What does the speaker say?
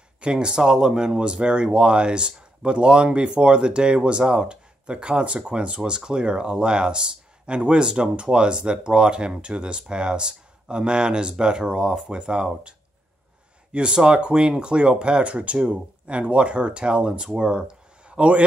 King Solomon was very wise, but long before the day was out, the consequence was clear, alas, and wisdom 'twas that brought him to this pass. A man is better off without. You saw Queen Cleopatra too, and what her talents were. Oh,